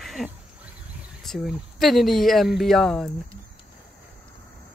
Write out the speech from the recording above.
To infinity and beyond.